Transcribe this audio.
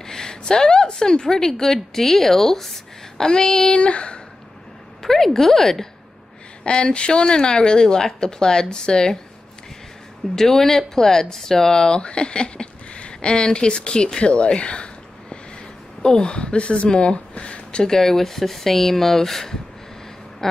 So I got some pretty good deals. I mean, pretty good. And Sean and I really like the plaid, so doing it plaid style. And his cute pillow. Oh, this is more to go with the theme of